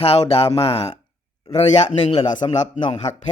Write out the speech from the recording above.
ข่าวดราม่าระยะหนึ่งแล้วล่ะสำหรับน้องฮักแพ